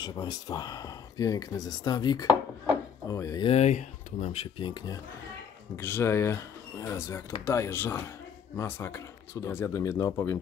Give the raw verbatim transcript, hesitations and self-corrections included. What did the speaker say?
Proszę Państwa, piękny zestawik. Ojej, tu nam się pięknie grzeje. Jezu, jak to daje żar. Masakra. Cudownie. Ja zjadłem jedno, opowiem.